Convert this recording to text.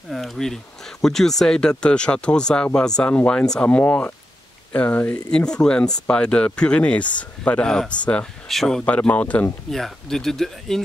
Really. Would you say that the Chateau Sarbazan wines are more influenced by the Pyrenees, by the Alps, yeah, sure. By the mountain? Yeah, in